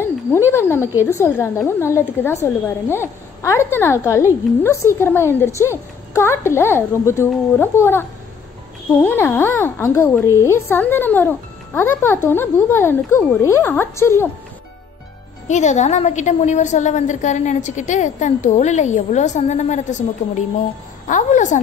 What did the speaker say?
முனிவர் நமக்கு எது சொல்றா இருந்தாலும் நல்லதுக்கு தான் சொல்லுவாருன்னு அடுத்த நாள் காலைல இன்னும் சீக்கிரமா எழுந்திருச்சு காட்டுல ரொம்ப தூரம் போனான். போனா அங்க ஒரே சந்தன மரம். அதை பார்த்தோன்னா பூபாலனுக்கு ஒரே ஆச்சரியம். இதை தான் நம்ம கிட்ட முனிவர் சொல்ல வந்திருக்காருன்னு நினைச்சுக்கிட்டு தன் தோளுல எவ்வளோ சந்தன மரத்தை சுமக்க முடியுமோ அவ்வளோ.